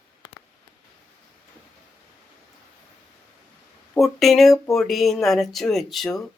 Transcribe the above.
പുട്ടിന് പൊടി നനച്ചു വെച്ചു.